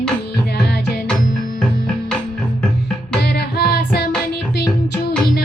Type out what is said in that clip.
నీరాజనం. దరహాసమనిపించు.